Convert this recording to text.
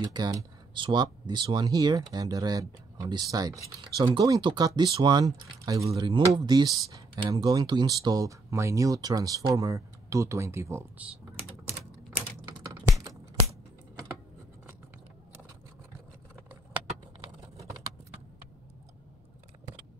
You can swap this one here and the red on this side. So I'm going to cut this one. I will remove this and I'm going to install my new transformer 220 volts.